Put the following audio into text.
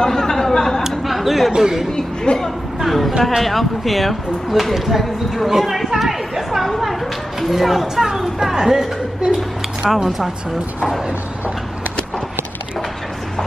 Look at Boogie. Hey, Uncle Kim. Look at tight as a drawer. Yeah, they tight. That's why I was like, yeah. Tight. I don't want to talk to him.